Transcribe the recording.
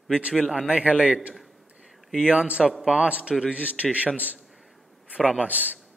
which will annihilate eons of past registrations from us.